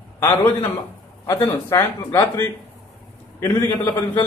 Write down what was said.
ఆ రోజున అతను సాయంత్రం రాత్రి 8:10.